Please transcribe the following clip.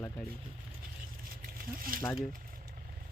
લગાડ્યું છે. લાગ્યું.